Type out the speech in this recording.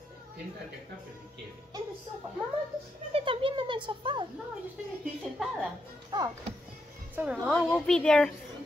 Siéntate acá, pues, si quieres. In the sofa. Mamá, tú siéntate también en el sofá. No, yo estoy sentada. Oh, okay. So Mama will be there.